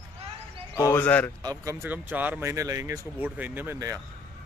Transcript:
पोजर। अब कम से कम 4 महीने लगेंगे इसको बोर्ड खरीदने में नया।